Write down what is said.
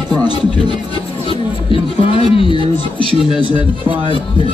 Prostitute. In 5 years, she has had 5 kids.